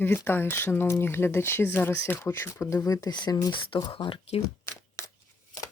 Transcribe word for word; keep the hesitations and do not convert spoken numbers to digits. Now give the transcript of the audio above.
Вітаю, шановні глядачі. Зараз я хочу подивитися місто Харків.